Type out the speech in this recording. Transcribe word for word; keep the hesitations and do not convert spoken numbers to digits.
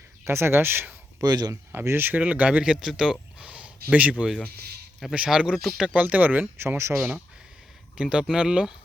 কাঁচা ঘাস প্রয়োজন, আর বিশেষ করে হলো গাভীর ক্ষেত্রে তো বেশি প্রয়োজন। আপনি ষাঁড় গরু টুকটাক পালতে পারবেন, সমস্যা হবে না, কিন্তু আপনার হলো।